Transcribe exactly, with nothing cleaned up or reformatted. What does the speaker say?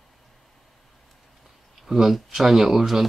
Podłączanie urządzenia.